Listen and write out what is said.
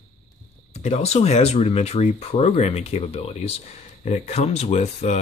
It also has rudimentary programming capabilities, and it comes with